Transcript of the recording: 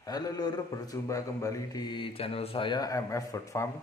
Halo lur, berjumpa kembali di channel saya MF Bird Farm.